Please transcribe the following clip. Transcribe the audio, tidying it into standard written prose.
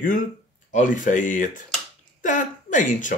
Végül Ali fejét. Tehát megint csak.